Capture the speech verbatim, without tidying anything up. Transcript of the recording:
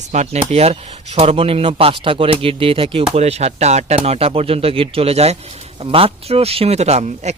Smart Napier সর্বনিম্ন পাঁচটা করে গিট দিয়ে থাকি, উপরে সাতটা, আটটা, নয়টা পর্যন্ত গিট চলে যায়। মাত্র সীমিত দাম। এক।